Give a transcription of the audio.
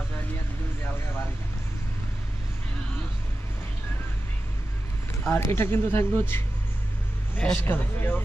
আর এটা কিন্তু থাকবে হচ্ছে অ্যাশ কালার।